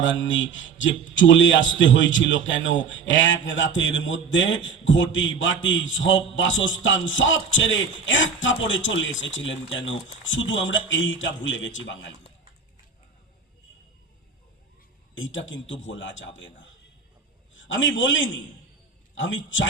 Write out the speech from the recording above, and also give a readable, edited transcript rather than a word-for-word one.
দাঁড়াননি যে চলে আসতে হয়েছিল কেন, এক রাতের মধ্যে ঘটি বাটি সব বাসস্থান সব ছেড়ে এক কাপড়ে চলে এসেছিলেন কেন? শুধু আমরা এইটা ভুলে গেছি বাঙালি, এইটা কিন্তু ভোলা যাবে না। আমি বলিনি, আমি চাই।